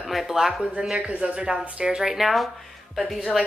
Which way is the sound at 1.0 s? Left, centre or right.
Right.